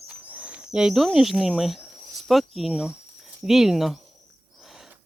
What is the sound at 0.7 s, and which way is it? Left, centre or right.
Speech, centre.